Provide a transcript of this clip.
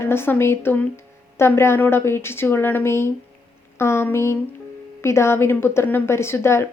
മരണസമയത്തും തമ്പുരാനോട് അപേക്ഷിച്ചു കൊള്ളണമേ. ആമീൻ. പിതാവിനും പുത്രനും പരിശുദ്ധാത്മാവിനും.